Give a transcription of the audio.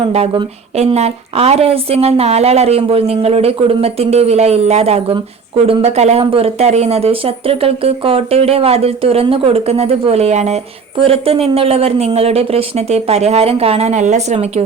ഉണ്ടാകും. എന്നാൽ ആ രഹസ്യങ്ങൾ നാലാളറിയുമ്പോൾ നിങ്ങളുടെ കുടുംബത്തിന്റെ വില ഇല്ലാതാകും. കുടുംബകലഹം പുറത്തറിയുന്നത് ശത്രുക്കൾക്ക് കോട്ടയുടെ വാതിൽ തുറന്നു കൊടുക്കുന്നത് പോലെയാണ്. പുറത്തു നിന്നുള്ളവർ നിങ്ങളുടെ പ്രശ്നത്തെ പരിഹാരം കാണാനല്ല ശ്രമിക്കുക.